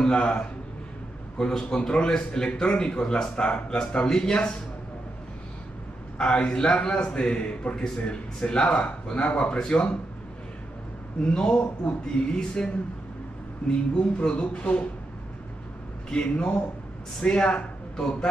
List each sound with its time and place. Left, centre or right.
0.1 s a man's voice: left
1.5 s a man's voice: centre
6.1 s a man's voice: left
11.2 s a man's voice: left
16.1 s a man's voice: left